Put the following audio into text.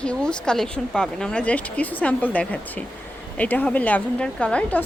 Huge collection পাবেন। আমরা just কিছু স্যাম্পল দেখাচ্ছি। এটা হবে ল্যাভেন্ডার কালার, এটা।